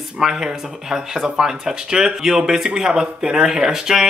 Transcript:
My hair has a fine texture. You'll basically have a thinner hair strand.